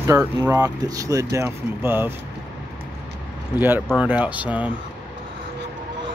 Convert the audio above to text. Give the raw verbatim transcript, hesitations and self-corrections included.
Dirt and rock that slid down from above. We got it burned out some.